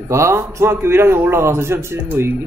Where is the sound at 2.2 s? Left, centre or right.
Right.